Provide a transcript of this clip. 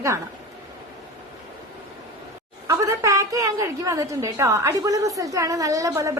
കാണാം. അപ്പൊ ഇത് പാക്ക് ചെയ്യാൻ കഴുകി വന്നിട്ടുണ്ട് കേട്ടോ. അടിപൊളി റിസൾട്ട് ആണ്. നല്ലപോലെ.